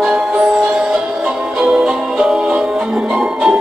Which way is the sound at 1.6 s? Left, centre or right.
Centre.